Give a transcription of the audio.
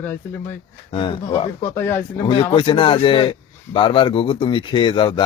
আইছিলাম ভাই। হ্যাঁ, ভাবির কথাই আইছিলাম। ওই যে কইছে না যে বারবার ঘুঘু তুমি খেয়ে যাও।